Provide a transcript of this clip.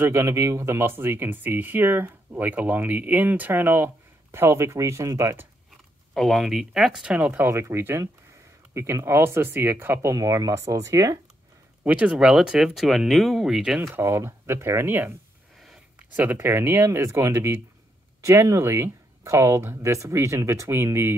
Are going to be the muscles you can see here, like along the internal pelvic region, but along the external pelvic region, we can also see a couple more muscles here, which is relative to a new region called the perineum. So the perineum is going to be generally called this region between the